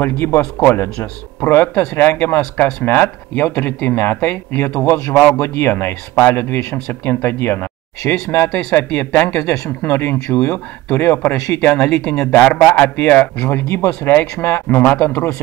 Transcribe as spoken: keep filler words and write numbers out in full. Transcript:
Žvalgybos koledžas. Projektas rengiamas kasmet, jau treti metai, Lietuvos žvalgo dienai, spalio dvidešimt septintą dieną. Šiais metais apie penkiasdešimt norinčiųjų turėjo parašyti analitinį darbą apie žvalgybos reikšmę, numatant Rusijos.